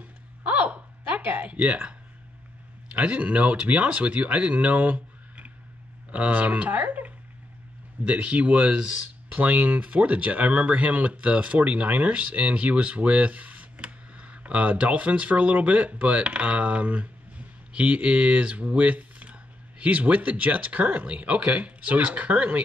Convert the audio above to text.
Oh, that guy. Yeah. I didn't know, to be honest with you, I didn't know. Is he retired? That he was playing for the Jets. I remember him with the 49ers, and he was with Dolphins for a little bit, but he's with the Jets currently. Okay, so he's currently